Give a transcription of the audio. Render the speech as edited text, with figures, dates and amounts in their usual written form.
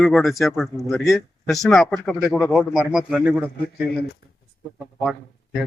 కూడా చేపట్టడం జరిగి తక్షణమే అప్పటికప్పుడే కూడా రోడ్డు మరమ్మతులు అన్ని కూడా పూర్తి చేయాలని కొంత భాగం.